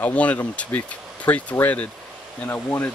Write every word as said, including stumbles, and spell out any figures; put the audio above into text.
I wanted them to be pre-threaded, and I wanted